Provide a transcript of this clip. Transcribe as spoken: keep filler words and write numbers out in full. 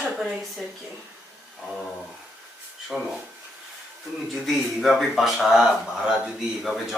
পড়ে গেছে আর কি। ও শোনো, তুমি যদি এইভাবে বাসা ভাড়া যদি এইভাবে।